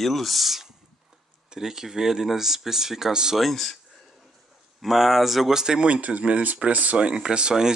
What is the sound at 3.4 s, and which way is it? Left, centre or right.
Speech, centre.